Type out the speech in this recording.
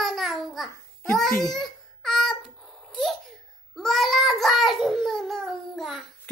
बनाऊंगा। कितनी? आपकी बड़ा गाड़ी बनाऊंगा।